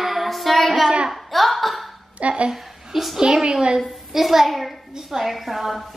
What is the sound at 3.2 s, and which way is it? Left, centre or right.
Speech, centre.